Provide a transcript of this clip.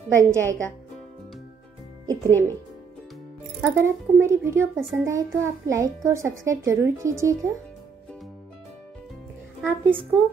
बन जाएगा इतने में। अगर आपको मेरी वीडियो पसंद आए तो आप लाइक और सब्सक्राइब जरूर कीजिएगा। आप इसको